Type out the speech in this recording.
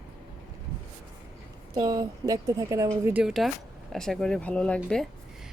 তো দেখতে থাকেন আমার ভিডিওটা, আশা করি ভালো লাগবে।